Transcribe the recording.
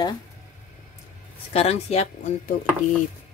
Sekarang siap untuk di.